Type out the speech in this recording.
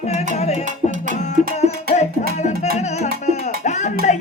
அந்த.